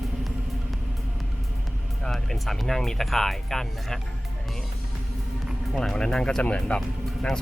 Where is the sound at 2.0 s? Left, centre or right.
Centre.